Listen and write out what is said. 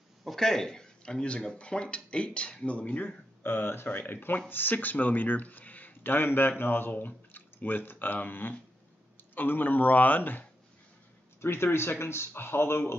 Okay, I'm using a 0.8 millimeter, a 0.6 millimeter Diamondback nozzle with aluminum rod, 3/32 hollow.